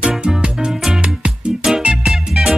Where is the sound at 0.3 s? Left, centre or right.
Centre.